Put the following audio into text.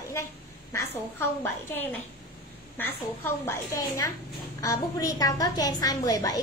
Này, mã số 07 cho em này. Mã số 07 cho em nhá. Burberry cao cấp cho em size 17.